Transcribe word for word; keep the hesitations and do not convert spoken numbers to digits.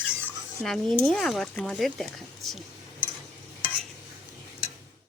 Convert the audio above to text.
নামিয়ে নিয়ে আবার তোমাদের দেখাচ্ছি।